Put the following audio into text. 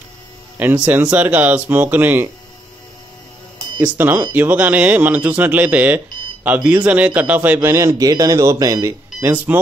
And సెన్సార్కి ఆ స్మోక్ని ఇస్తున్నాం. ఇవ్వగానే మనం చూసినట్లయితే ఆ వీల్స్ అనేవి కట్ ఆఫ్ అయిపోయినాయి అండ్ గేట్ అనేది ఓపెన్ అయింది. నేను స్మోక్